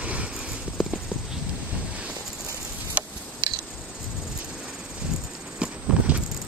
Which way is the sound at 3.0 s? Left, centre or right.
Right.